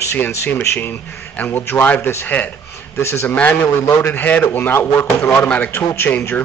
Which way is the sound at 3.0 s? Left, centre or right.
Left.